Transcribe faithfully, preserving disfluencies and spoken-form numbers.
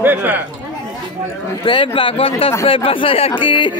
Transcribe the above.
Pepa. Pepa, ¿cuántas Pepas hay aquí?